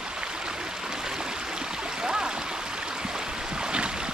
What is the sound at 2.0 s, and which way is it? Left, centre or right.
Stream, right.